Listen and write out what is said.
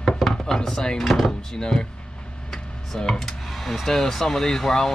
of the same molds, you know. So instead of some of these where I